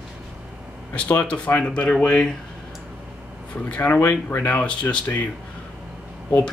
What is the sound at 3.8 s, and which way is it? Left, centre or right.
Speech, left.